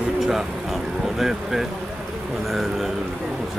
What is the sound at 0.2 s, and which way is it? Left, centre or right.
Vehicle, centre.